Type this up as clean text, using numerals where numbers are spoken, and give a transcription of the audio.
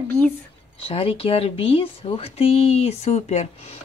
Орбиз. Шарики Орбиз? Ух ты, супер!